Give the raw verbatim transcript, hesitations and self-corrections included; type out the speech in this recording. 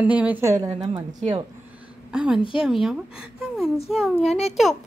นี่ไม่ใช่อะไรนะหมันเขี้ยว อ่ะหมันเขี้ยวเหมียวอ่ะหมันเขี้ยวเหมียวเนี่ยจก